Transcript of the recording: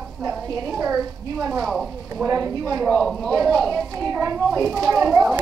No, candy's hers. You unroll. Whatever you unroll, you get. Keep unrolling. Start unrolling.